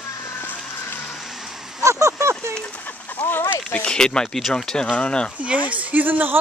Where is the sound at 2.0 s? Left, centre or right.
Right.